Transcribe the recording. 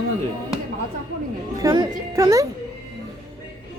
편하지? 맞아, 허리는. 편해?